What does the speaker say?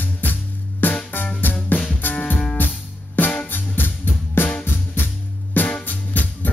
(no speech)